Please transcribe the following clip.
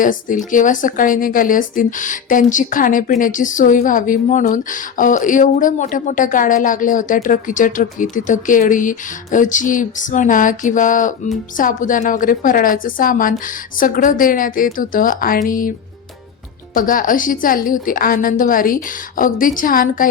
असतील किंवा सकाळी निघाले असतील, त्यांची खाण्यापिण्याची सोय व्हावी म्हणून एवढ्या मोठ्या मोठ्या गाड्या लागल्या होत्या, ट्रकीच्या ट्रकी. तिथं केळी, चिप्स म्हणा किंवा साबुदाणा वगैरे फराळाचं सामान सगळं देण्यात येत होतं. आणि बघा, अशी चालली होती आनंदवारी, अगदी छान. काही.